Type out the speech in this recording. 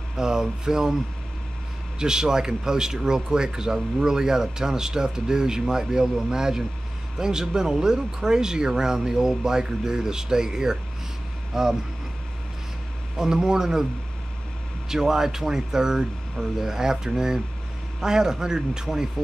Film just so I can post it real quick because I've really got a ton of stuff to do, as you might be able to imagine. Things have been a little crazy around the old biker dude estate here. On the morning of July 23rd, or the afternoon, I had 124